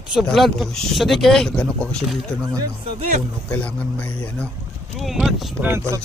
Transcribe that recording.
Plant Sadiq Tapos, pag eh. nag-ano ko kasi dito ng ano, puno, kailangan may ano, Too much plant. Approval.